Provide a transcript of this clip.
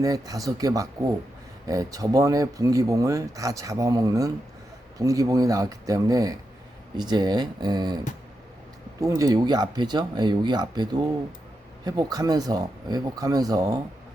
넷, 다섯 개 맞고 저번에 분기봉을 다 잡아먹는 분기봉이 나왔기 때문에 이제 또 이제 여기 앞에죠. 여기 앞에도 회복하면서.